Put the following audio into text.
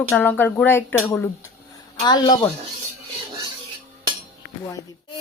শুকনো লঙ্কার গুঁড়া একটু আর হলুদ আর লবণ।